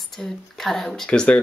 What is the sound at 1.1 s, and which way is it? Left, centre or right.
Speech, left.